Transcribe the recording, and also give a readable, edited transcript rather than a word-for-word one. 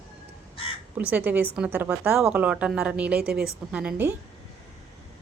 పులుసు అయితే వేసుకున్న తర్వాత ఒక లోటన్నర నీళ్ళు అయితే వేసుకుంటున్నానండి.